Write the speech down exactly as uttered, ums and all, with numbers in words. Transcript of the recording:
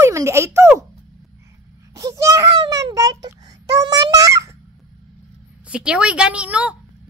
Man di ay to. Sige man dito. Tumana. Si Kihoy gani no.